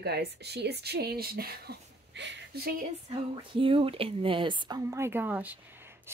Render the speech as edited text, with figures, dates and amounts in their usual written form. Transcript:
You guys, she is changed now. She is so cute in this. Oh my gosh.